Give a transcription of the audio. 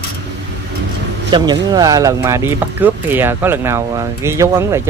Trong những lần mà đi bắt cướp thì có lần nào ghi dấu ấn lại cho?